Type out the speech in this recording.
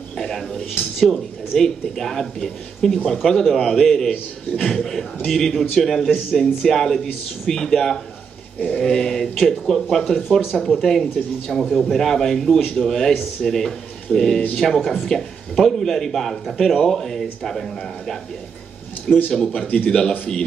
Erano recinzioni, casette, gabbie, quindi qualcosa doveva avere di riduzione all'essenziale, di sfida, cioè qualche forza potente, diciamo, che operava in lui ci doveva essere, diciamo, kafkiana. Poi lui la ribalta, però stava in una gabbia. Ecco. Noi siamo partiti dalla fine.